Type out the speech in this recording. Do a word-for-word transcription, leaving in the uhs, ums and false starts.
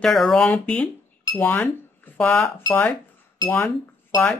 Enter a wrong PIN, one, five, five, one, five.